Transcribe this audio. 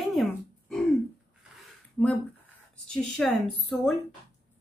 Мы счищаем соль.